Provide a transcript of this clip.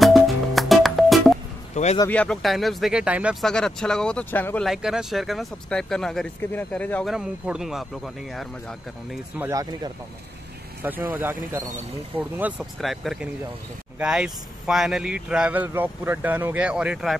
तो गाइस अभी आप लोग टाइम लैप्स देखे, टाइम लैप्स अगर अच्छा लगा हो तो चैनल को लाइक करना, शेयर करना, सब्सक्राइब करना। अगर इसके बिना करे जाओगे ना मुंह फोड़ दूंगा आप लोगों को। नहीं यार मजाक कर रहा हूँ, नहीं इस मजाक नहीं करता हूँ मैं, सच में मजाक नहीं कर रहा हूँ मैं, मुंह फोड़ दूंगा सब्सक्राइब करके नहीं जाओगे तो। Guys finally travel vlog पूरा डन हो गया और ये ट्राइपॉड।